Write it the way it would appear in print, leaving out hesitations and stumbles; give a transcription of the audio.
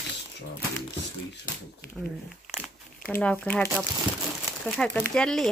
Strawberry sweet or something. เพิ่นว่าคล้ายๆ กับเจลลี่